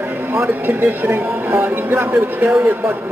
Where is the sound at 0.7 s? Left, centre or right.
Right.